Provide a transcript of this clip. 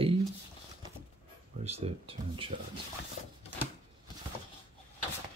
Where's the turn chart?